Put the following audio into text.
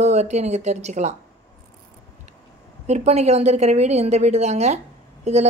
விவரத்தையும் நீங்கள் தெரிஞ்சுக்கலாம். விற்பனைக்கு வந்திருக்கிற வீடு இந்த வீடு தாங்க. இதில்.